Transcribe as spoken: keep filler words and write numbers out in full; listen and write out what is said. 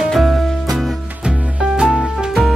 (no speech)